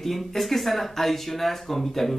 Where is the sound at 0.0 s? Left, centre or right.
Centre.